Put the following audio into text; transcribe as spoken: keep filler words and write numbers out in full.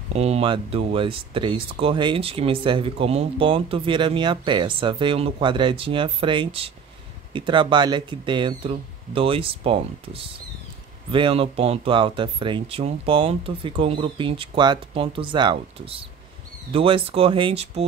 Uma, duas, três correntes, que me serve como um ponto, vira minha peça. Venho no quadradinho à frente e trabalho aqui dentro dois pontos. Venho no ponto alto à frente um ponto, ficou um grupinho de quatro pontos altos. Duas correntes, pulo.